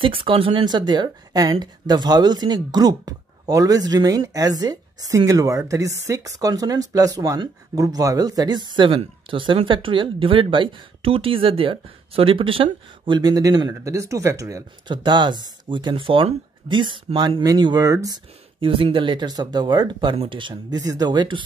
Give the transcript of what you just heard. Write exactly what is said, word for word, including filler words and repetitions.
Six consonants are there and the vowels in a group always remain as a single word, that is six consonants plus one group vowels, that is seven. So seven factorial divided by two t's are there, so repetition will be in the denominator, that is two factorial. So thus we can form these many words using the letters of the word permutation. This is the way to